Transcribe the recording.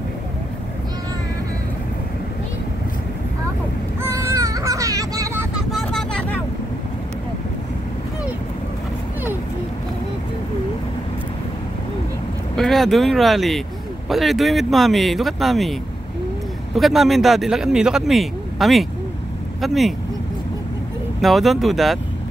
What are you doing, Riley? What are you doing with Mommy? Look at Mommy. Look at Mommy and Daddy. Look at me. Look at me. Mommy. Look at me. No, don't do that.